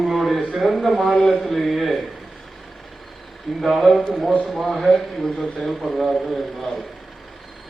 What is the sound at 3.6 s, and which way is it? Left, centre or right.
A man's voice, centre.